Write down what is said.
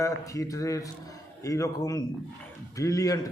থিয়েটারের এইরকম ব্রিলিয়ান্ট।